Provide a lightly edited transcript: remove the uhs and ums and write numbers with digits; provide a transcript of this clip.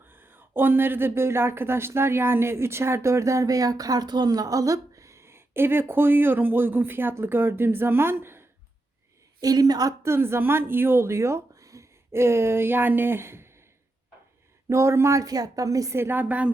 Onları da böyle arkadaşlar, yani üçer dörder veya kartonla alıp eve koyuyorum uygun fiyatlı gördüğüm zaman. Elimi attığım zaman iyi oluyor. Yani normal fiyatta mesela ben.